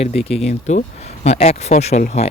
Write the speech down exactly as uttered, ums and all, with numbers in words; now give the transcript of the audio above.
দিকে কিন্তু এক ফসল হয়।